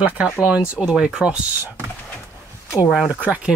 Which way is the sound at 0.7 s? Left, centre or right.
Centre.